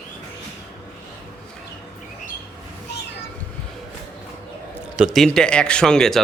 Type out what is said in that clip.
তো তিনটে একসঙ্গে।